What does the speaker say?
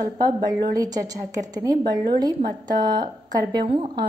ಸ್ವಲ್ಪ ಬೆಳ್ಳುಳ್ಳಿ ಜಜ್ಜಿ ಹಾಕಿರ್ತೀನಿ. ಬೆಳ್ಳುಳ್ಳಿ ಮತ್ತು ಕರಿಬೇವು.